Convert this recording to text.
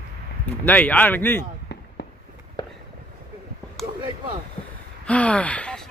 Nee, eigenlijk niet.